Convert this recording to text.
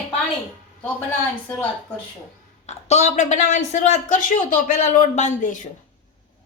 પાણી. તો બનાવવાની શરૂઆત કરશું. તો આપણે બનાવવાની શરૂઆત કરશું. તો પહેલાં લોટ બાંધી દઈશું.